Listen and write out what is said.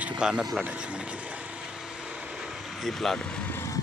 Corner plot అయితే మనకి ఈ ప్లాట్.